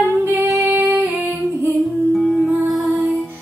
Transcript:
Standing in my